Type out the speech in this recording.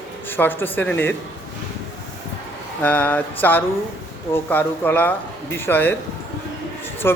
ষষ্ঠ শ্রেণীর চারু ও কারুকলা বিষয়ের ছবি।